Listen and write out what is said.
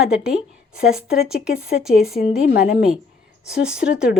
మొదటి శస్త్రచికిత్స చేసింది మనమే. సుశ్రుతుడు.